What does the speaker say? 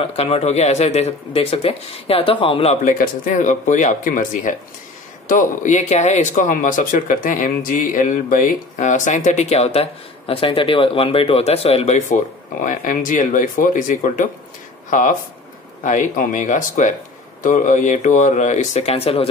Convert हो गया, ऐसे देख सकते हैं, या तो फॉर्मूला अप्लाई कर सकते हैं, पूरी आपकी मर्जी है। तो ये क्या है, इसको हम सब्स्टिट्यूट करते हैं, mg L by sine 30 क्या होता है, साइन 30 1/2 होता है, so L by 4, mg L by 4 is equal to half I omega square. तो ये 2 और इससे कैंसिल हो।